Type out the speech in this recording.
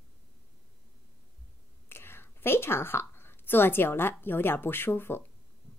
非常好，坐久了有点不舒服。